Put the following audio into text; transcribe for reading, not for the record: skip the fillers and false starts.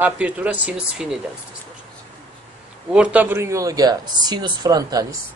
Apertura sinus sphenoidalis deysizlar. O'rta burun yo'liga sinus frontalis.